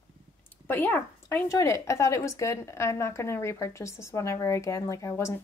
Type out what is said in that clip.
But yeah, I enjoyed it. I thought it was good. I'm not going to repurchase this one ever again. Like, I wasn't